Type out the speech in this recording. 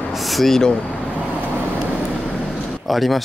水路ありま。